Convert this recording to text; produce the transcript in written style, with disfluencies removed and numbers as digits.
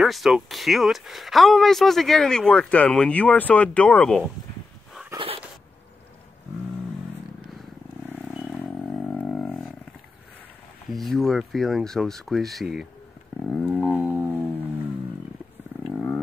You're so cute. How am I supposed to get any work done when you are so adorable? You are feeling so squishy.